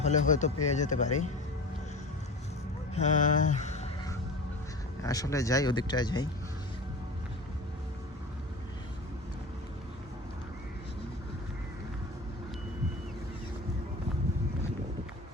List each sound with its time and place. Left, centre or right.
0.0 s speech: centre
2.9 s music: centre
5.0 s speech: centre